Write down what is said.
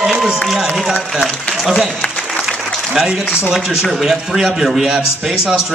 It was, yeah, he got that. Okay. Now you get to select your shirt. We have three up here. We have Space Australia.